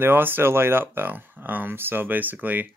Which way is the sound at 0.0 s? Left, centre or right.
Right.